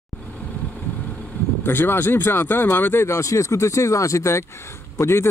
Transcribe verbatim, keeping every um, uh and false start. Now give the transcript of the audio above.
Takže vážení přátelé, máme tady další neskutečný zážitek. Podívejte.